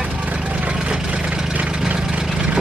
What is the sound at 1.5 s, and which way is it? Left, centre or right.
Vehicle, right.